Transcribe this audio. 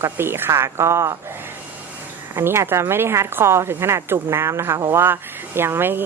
กติค่ะ ก็ อันนี้อาจจะไม่ได้hardcore ถึงขนาดจุ่มน้ำนะคะ เพราะว่ายังไม่